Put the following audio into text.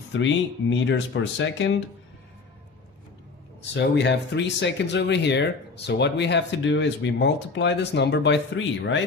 3 meters per second. So we have 3 seconds over here. So what we have to do is we multiply this number by 3, right?